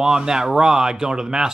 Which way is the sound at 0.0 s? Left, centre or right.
Right.